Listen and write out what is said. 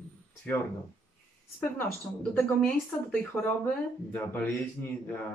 Twardo. Z pewnością. Do tego miejsca, do tej choroby. Do болезни, до.